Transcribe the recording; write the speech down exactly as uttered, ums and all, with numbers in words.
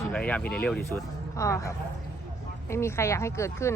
พยายามที่ได้เร็วที่สุด อ๋อ นะครับ ไม่มีใครอยากให้เกิดขึ้น.